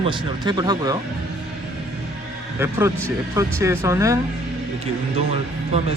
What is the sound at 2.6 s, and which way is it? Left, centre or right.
Speech, centre.